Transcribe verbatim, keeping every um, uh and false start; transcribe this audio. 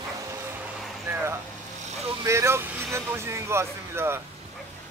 네, 좀 매력 있는 도시인 것 같습니다.